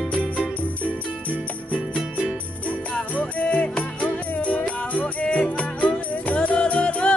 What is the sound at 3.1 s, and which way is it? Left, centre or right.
Music, left.